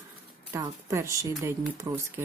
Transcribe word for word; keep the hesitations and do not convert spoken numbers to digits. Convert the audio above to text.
Так, перший йде Дніпровський.